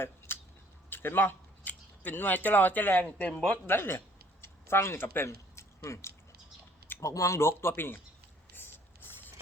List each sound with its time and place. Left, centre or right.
0.9 s speech: left
3.5 s speech: left
7.0 s speech: left
7.3 s speech: left
8.5 s a sound: left